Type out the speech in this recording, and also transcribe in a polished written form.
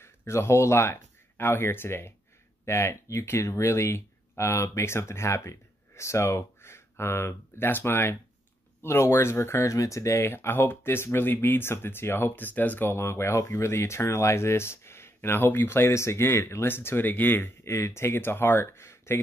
There's a whole lot out here today that you can really make something happen. So that's my little words of encouragement today. I hope this really means something to you. I hope this does go a long way. I hope you really internalize this, and I hope you play this again and listen to it again and take it to heart. Take it